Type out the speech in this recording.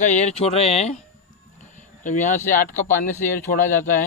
का एयर छोड़ रहे हैं, तो यहाँ से 8 का पानी से एयर छोड़ा जाता है।